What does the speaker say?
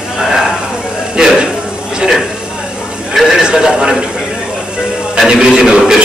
Нет. Они в резиновых перчатках.